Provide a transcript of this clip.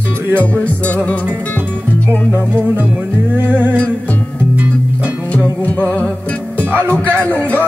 Yaweza mona mona mwenye alunga ngumba alukenunga.